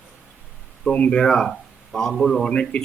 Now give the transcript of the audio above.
তোম বেড়া পাগল অনেক কিছু।